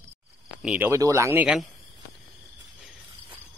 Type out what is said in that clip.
นี่เดี๋ยวไปดูหลังนี่กัน